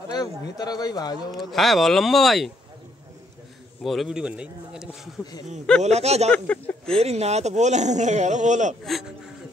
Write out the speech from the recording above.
अरे भीतर कोई भाजो वो तो। है बहुत लंबा भाई। बोलो वीडियो बन रही। बोला का जा तेरी ना तो बोला बोलो।